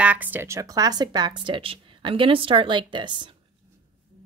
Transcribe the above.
Backstitch, a classic backstitch. I'm going to start like this.